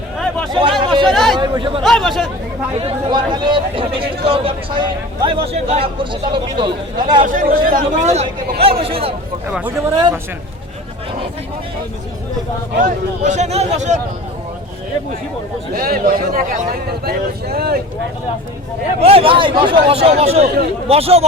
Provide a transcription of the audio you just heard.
বসেন, বসেন, বসেন। বিশিষ্ট ব্যবসায়ী ভাই বসেন, ভাই খুরশিদ আলম মিদল। বসেন, বসেন, বসেন। বসেন, বসেন। ভাই বসো, বসো, বসো, বসো।